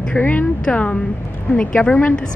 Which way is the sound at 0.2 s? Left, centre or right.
Left.